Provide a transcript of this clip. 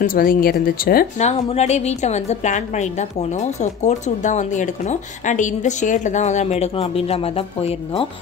வந்து இங்கே இருந்துச்சு. நாங்கள் முன்னாடியே வீட்டில் வந்து பிளான் பண்ணிட்டு தான் போனோம். So coat suit தான் வந்து எடுக்கணும் அண்ட் இந்த ஷேடில் தான் வந்து நம்ம எடுக்கணும் அப்படின்ற மாதிரி தான் போயிருந்தோம்.